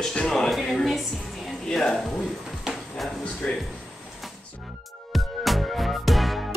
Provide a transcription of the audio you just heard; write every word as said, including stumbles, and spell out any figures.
In on it. We're gonna miss you, Dandy. Yeah. Oh, yeah. Yeah, it was great.